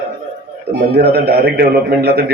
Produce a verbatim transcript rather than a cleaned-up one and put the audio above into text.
तर मंदिर आता डायरेक्ट डेव्हलपमेंटला तर.